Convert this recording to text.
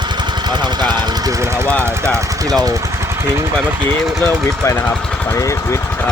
มาทำการดูนะครับว่าจากที่เราทิ้งไปเมื่อกี้เริ่มวิทย์ไปนะครับ ตอนนี้วิทย์